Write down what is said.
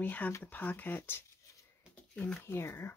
We have the pocket in here.